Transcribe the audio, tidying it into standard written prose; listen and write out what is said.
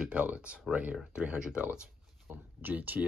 Pellets right here, 300 pellets. JT.